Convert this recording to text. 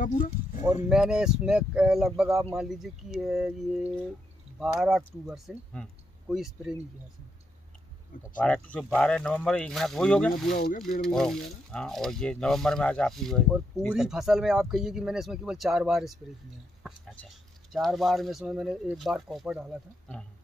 पूरा। और मैंने इसमें लगभग आप मान लीजिए कि ये 12 अक्टूबर से कोई स्प्रे नहीं किया इसमें। तो 12 अक्टूबर से 12 नवंबर एक महीना तो वही हो गया, पूरा हो गया, 1.5 महीना हो गया। हाँ, और ये नवंबर में आज आपकी जो है। और पूरी फसल में आप कहिए कि मैंने इसमें केवल 4 बार स्प्रे किया है। अच्छा। 4 बार में इसमें मैंने एक बार कॉपर डाला था।